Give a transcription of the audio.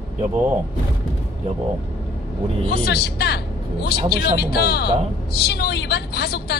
여보, 여보, 우리 호솔 식당 그 샤브샤브 50km 먹을까? 신호 위반 과속.